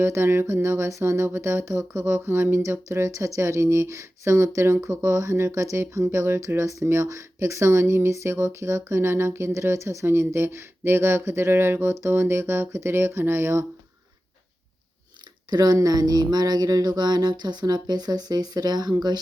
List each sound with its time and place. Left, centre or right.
0.0 s speech: right
15.5 s speech: right